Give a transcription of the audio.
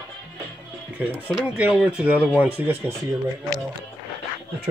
Okay, so let me get over to the other one so you guys can see it right now.